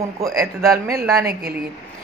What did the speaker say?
को एतदाल में लाने के लिए।